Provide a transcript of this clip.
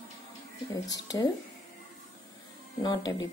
வச்சுட்டு நாட் அப்படி.